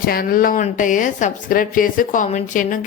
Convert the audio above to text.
ఛానల్లో ఉంటాయి. సబ్స్క్రైబ్ చేసి కామెంట్ చేయండి.